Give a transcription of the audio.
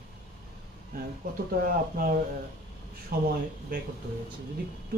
কতটা আপনার সময় ব্যয় করতে হয়েছে যদি একটু?